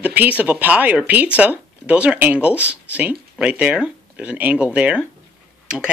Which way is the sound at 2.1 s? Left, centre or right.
Right.